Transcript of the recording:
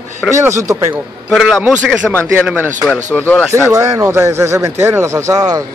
Y el asunto pegó. Pero la música se mantiene en Venezuela, sobre todo la salsa. Sí, bueno, se mantiene la salsa.